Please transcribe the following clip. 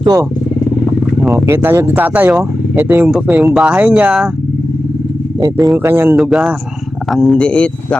Ko. Oh, kita niyo si tatay, oh. Ito yung bahay niya. Ito yung kanyang lugar. Ang liit.